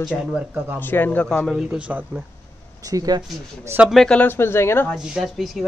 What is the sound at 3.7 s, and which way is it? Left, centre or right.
Speech, right.